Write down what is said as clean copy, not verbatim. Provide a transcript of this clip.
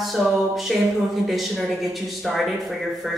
Soap, shampoo, and conditioner to get you started for your first